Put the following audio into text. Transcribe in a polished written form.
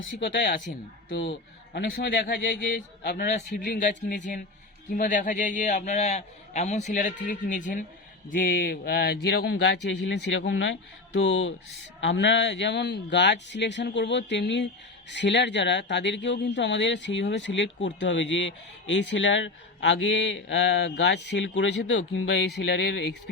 মানসিকতায় আছেন। তো অনেক সময় দেখা যায় যে আপনারা সিডলিং গাছ কিনেছেন, কিংবা দেখা যায় যে আপনারা এমন সেলারের থেকে কিনেছেন যে যেরকম গাছ চেয়েছিলেন সেরকম নয়। তো আমরা যেমন গাছ সিলেকশন করব, তেমনি সেলার যারা তাদেরকেও কিন্তু আমাদের সেইভাবে সিলেক্ট করতে হবে যে এই সেলার আগে গাছ সেল করেছে তো, কিংবা এই সেলারের।